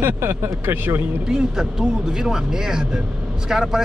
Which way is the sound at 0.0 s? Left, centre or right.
Right.